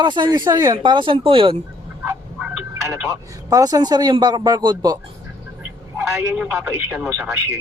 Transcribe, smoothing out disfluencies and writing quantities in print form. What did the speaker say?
Para saan sir yun? Para saan po yun? Ano po? Para saan sir yung barcode po? Ah, yan yung papa-scan mo sa cashier.